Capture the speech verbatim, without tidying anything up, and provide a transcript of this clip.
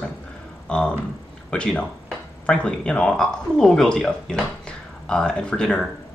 Um, which, you know, frankly, you know, I'm a little guilty of, you know. Uh, and for dinner,